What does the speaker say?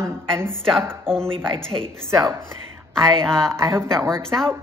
And stuck only by tape. So I hope that works out.